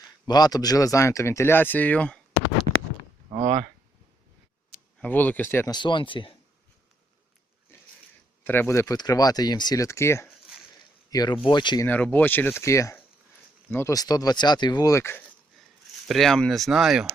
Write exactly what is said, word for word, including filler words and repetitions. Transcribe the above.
Багато бджоли зайнято вентиляцією. О. Вулики стоять на сонці. Треба буде відкривати їм всі льотки. І робочі, і неробочі льотки. Ну, тут сто двадцятий вулик. Прям не знаю.